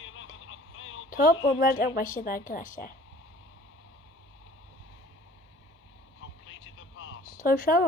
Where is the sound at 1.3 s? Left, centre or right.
Centre.